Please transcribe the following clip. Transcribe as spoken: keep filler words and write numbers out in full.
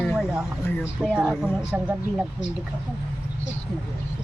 Wala. Ayan po talaga. Kaya ako nung isang gabi nagpundik ako. Sus, Maria.